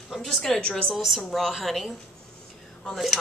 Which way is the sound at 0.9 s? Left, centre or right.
Centre.